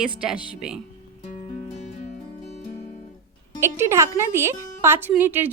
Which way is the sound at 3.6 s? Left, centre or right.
Centre.